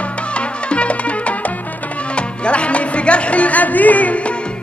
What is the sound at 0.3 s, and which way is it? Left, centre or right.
Music, left.